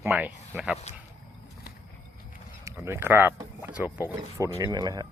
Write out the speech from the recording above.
ใหม่นะครับ เอาด้วยคราบโสโครกฝุ่นนิดนึงนะฮะ